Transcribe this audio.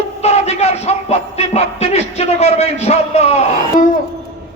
উত্তরাধিকার সম্পত্তি প্রাপ্তি নিশ্চিত করবে ইনশাআল্লাহ।